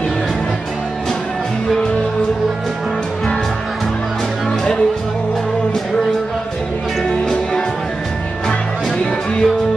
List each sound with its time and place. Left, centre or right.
7.1 s music: centre